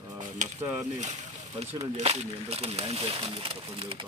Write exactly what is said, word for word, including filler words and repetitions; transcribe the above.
నష్టాన్ని పరిశీలన చేసి మీ అందరికీ న్యాయం చేస్తామని చెప్పి చెప్పడం జరుగుతుంది.